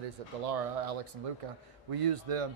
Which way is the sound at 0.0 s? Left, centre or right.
Right.